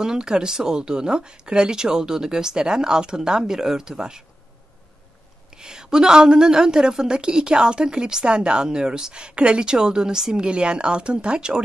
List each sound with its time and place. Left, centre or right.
0.0 s speech: centre
5.5 s a woman's voice: centre